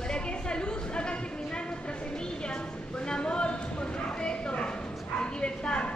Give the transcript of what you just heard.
Para que esa luz haga germinar nuestra semilla con amor, con respeto, con libertad.